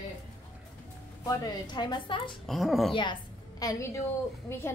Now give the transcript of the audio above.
For the Thai massage. Oh. Yes, and we can.